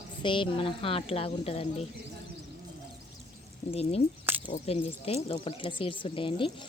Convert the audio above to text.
Same మన heart లాగా ఉంటుందండి. దీన్ని ఓపెన్ చేస్తే లోపల సీడ్స్ ఉంటాయండి.